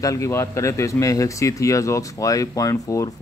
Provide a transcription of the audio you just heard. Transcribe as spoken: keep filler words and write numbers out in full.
की बात करें तो इसमें हेक्सीथियाजॉक्स five point four.